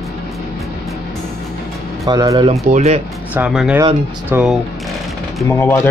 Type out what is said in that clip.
Paalala lang po ulit, summer ngayon, so yung mga water